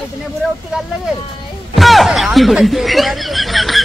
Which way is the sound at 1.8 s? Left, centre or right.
Centre.